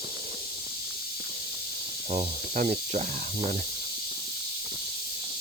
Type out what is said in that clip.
땀이 쫙 나네.